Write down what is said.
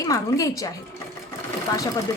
मारून घ्यायची आहे. अशा पद्धतीने.